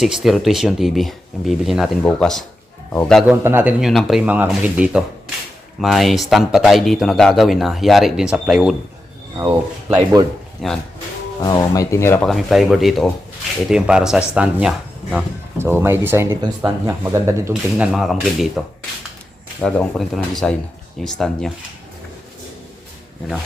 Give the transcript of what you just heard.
60 rotation TV yung bibili natin bukas. O, gagawin pa natin yun ng frame, mga kamukil, dito. May stand pa tayo dito na gagawin na yari din sa plywood. O, plyboard. Yan. O, may tinira pa kami plyboard dito. Oh. Ito yung para sa stand niya. No? So may design dito yung stand niya. Maganda din itong tingnan, mga kamukil, dito. Gagawin ko rin ito ng design, yung stand niya. Yan, oh.